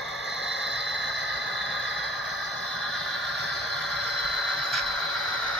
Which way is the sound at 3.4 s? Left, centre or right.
Centre.